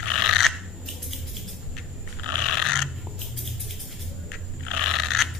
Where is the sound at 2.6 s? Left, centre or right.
Centre.